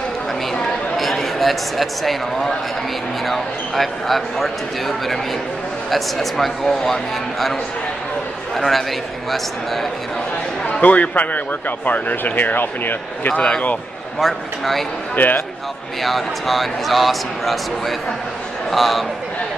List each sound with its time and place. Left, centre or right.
0.9 s a man's voice: centre
8.5 s speech: centre
10.8 s speech: left
13.3 s speech: left
14.2 s speech: centre
15.2 s speech: left
16.0 s speech: centre